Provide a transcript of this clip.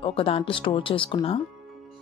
ఒక దాంట్లో స్టోర్ చేసుకున్నా.